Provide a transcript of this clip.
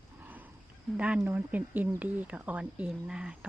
ด้านโน้นเป็นอินดี้กับออนอินนะคะ